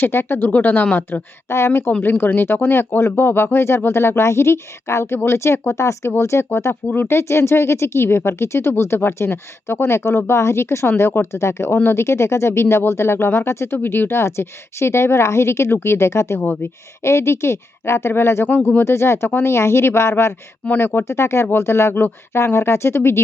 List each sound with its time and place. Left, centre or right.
0.0 s speech: left
13.7 s speech: left
20.7 s speech: left
21.0 s speech: left